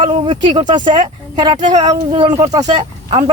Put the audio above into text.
আলু বিক্রি করতেছে, হেরাতে ওজন করতেছে। আমরা।